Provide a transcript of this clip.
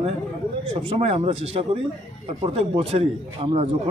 সবসময় আমরা চেষ্টা করি, আর প্রত্যেক বছরই আমরা যখন।